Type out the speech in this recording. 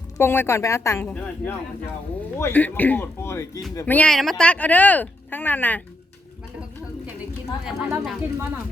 ปงไว้ก่อน ไปเอาตังค์ เดี๋ยวพี่น้องเพิ่นจะว่า โอ้ย มาโพดโพดให้กินแต่ แม่ใหญ่นะมาตักเอาเด้อ ทางนั้นน่ะ มันเฮิงๆ จะได้กิน เอาแล้วบ่กินบ่น่ะ